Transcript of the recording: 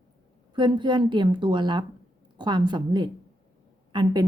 เพื่อนๆเตรียมตัวรับความสำเร็จ อันเป็น